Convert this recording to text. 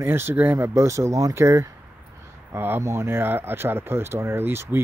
Instagram at Boso Lawncare. I'm on there. I try to post on there at least